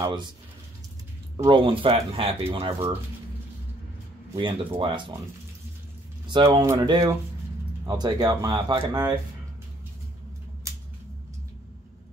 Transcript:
I was rolling fat and happy whenever we ended the last one. So what I'm going to do, I'll take out my pocket knife.